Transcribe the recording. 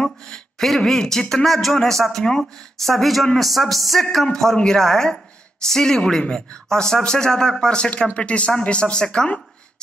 फिर भी जितना जोन है साथियों, सभी जोन में सबसे कम फॉर्म गिरा है सिलीगुड़ी में, और सबसे ज़्यादा पर सीट कंपटीशन भी सबसे कम।